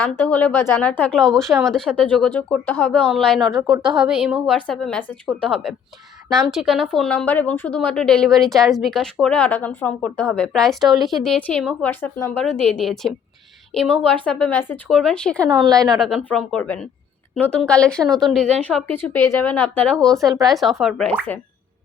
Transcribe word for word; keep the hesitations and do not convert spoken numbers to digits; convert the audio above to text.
জানতে হলে বা জানার থাকলে অবশ্যই আমাদের সাথে যোগাযোগ করতে হবে, অনলাইন অর্ডার করতে হবে, ইমো হোয়াটসঅ্যাপে মেসেজ করতে হবে, নাম, ঠিকানা, ফোন নাম্বার এবং শুধুমাত্র ডেলিভারি চার্জ বিকাশ করে অর্ডার কনফার্ম করতে হবে। প্রাইসটাও লিখে দিয়েছি, ইমো হোয়াটসঅ্যাপ নাম্বারও দিয়ে দিয়েছি। ইমো হোয়াটসঅ্যাপে মেসেজ করবেন, সেখানে online order confirm করবেন। নতুন কালেকশন, নতুন ডিজাইন সব কিছু পেয়ে যাবেন আপনারা wholesale price, offer প্রাইসে।